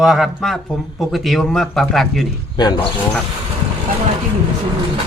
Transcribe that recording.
บ่ครับมาผมปกติผมมาปักหลักอยู่นี่ แม่นบ่อ๋อ ครับ ปักหลักที่อยู่ซุมื้อ